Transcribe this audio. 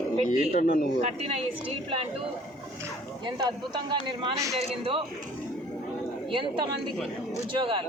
పెట్టి కట్టిన ఈ స్టీల్ ప్లాంటు ఎంత అద్భుతంగా నిర్మాణం జరిగిందో, ఎంతమందికి ఉద్యోగాలు.